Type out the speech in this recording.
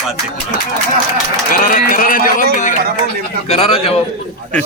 बात है. करारा करारा जवाब मिलेगा, करारा जवाब.